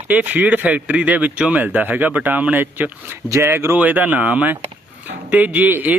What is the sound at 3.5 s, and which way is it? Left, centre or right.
Speech, right.